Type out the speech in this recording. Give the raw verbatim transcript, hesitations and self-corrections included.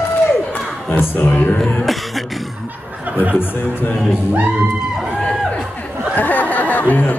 I saw your hand at the same time as you. We have.